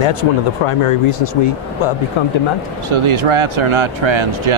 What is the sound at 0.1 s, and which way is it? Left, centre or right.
Speech, left.